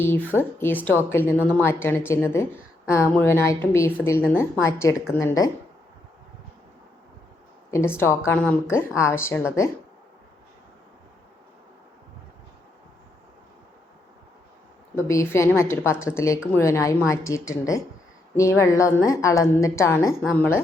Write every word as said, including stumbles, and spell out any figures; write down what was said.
Beef ഈ സ്റ്റോക്കിൽ നിന്നൊന്ന് മാറ്റുകയാണ് ചെയ്യുന്നത്. മുഴുവനായിട്ടും ബീഫ് ഇതിൽ നിന്ന് മാറ്റിയെടുക്കുന്നുണ്ട്. ഇതിന്റെ സ്റ്റോക്കാണ് നമുക്ക് ആവശ്യമുള്ളത്. ഇപ്പോൾ ബീഫ് ഞാൻ മറ്റൊരു പാത്രത്തിലേക്ക് മുഴുവനായി മാറ്റിയിട്ടുണ്ട്. ഇനി ഈ വെള്ളം ഒന്ന് അളന്നിട്ടാണ് നമ്മൾ.